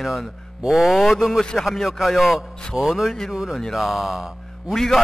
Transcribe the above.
모든 것이 합력하여 선을 이루느니라. 우리가.